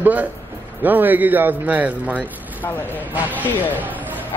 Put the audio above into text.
But go ahead and get y'all some ass, Mike. Holla at my peers.